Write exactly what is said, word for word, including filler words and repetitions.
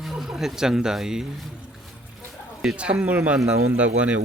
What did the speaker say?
해짱다이. 찬물만 나온다고 하네요.